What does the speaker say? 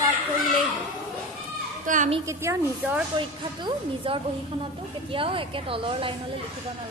কৰিলেই হ'ল। তো আমি কেতিয়াও নিজৰ পৰীক্ষাটো নিজৰ বহীখনতো কেতিয়াও একে তলৰ লাইনলৈ লিখিব নালাগে।